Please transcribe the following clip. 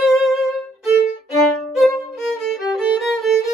(no speech)